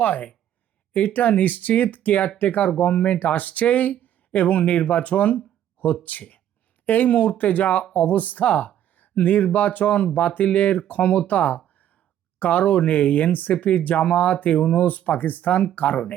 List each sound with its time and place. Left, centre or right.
0.0 s speech: left
3.2 s speech: left